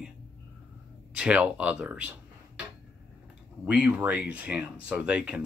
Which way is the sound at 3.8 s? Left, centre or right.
Centre.